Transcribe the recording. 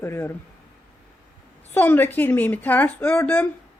Örüyorum. Sonraki ilmeğimi ters ördüm.